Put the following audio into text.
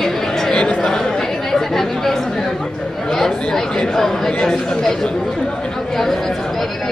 Very nice. And have you tasted the food? Yes, I did. I tasted the veg food. Okay, it's very, very.